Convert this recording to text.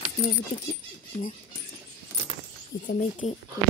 Senão eu vou ter que, né? E também tem.